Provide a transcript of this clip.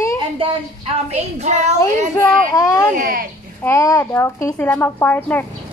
And then Angel. Angel and Ed. Okay, sila magpartner.